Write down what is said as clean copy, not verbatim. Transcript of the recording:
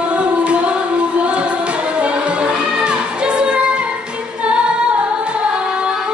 Just let me know.